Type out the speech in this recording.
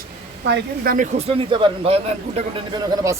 পাইকারি দামে খুচরো নিতে পারবেন ভাই। নেন, কোনটা কোনটা নেবেন ওখানে বাস।